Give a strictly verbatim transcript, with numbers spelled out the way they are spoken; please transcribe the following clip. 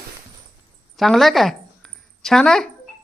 चांगलं आहे काय? छान आहे.